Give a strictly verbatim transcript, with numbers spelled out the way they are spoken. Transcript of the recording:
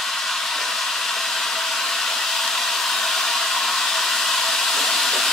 (no speech)